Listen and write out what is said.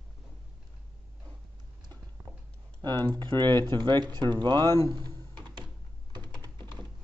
And create a vector 1.